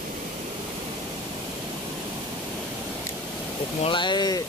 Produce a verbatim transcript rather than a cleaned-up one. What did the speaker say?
Wis mulai.